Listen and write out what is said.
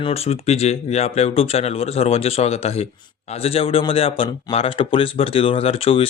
Notes with PJ या आपल्या YouTube चॅनलवर सर्वांचे स्वागत आहे. आजच्या व्हिडिओमध्ये आपण महाराष्ट्र पोलीस भरती 2024.